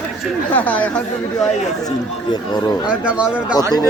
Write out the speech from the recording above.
চিন্তা করো কত।